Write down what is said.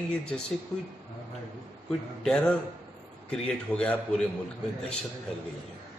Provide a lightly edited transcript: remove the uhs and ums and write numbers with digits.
ये जैसे कोई टेरर क्रिएट हो गया, पूरे मुल्क में दहशत फैल गई है।